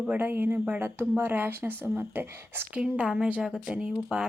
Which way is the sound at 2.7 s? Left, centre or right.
Centre.